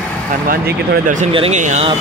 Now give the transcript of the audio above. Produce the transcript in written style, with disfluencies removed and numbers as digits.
हनुमान जी के थोड़े दर्शन करेंगे। यहाँ।